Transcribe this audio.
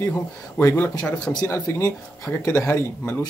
فيهم وهيجوا لك مش عارف 50000 جنيه وحاجات كده هري ملوش.